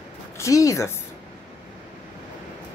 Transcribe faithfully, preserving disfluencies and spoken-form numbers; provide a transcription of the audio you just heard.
Jesus.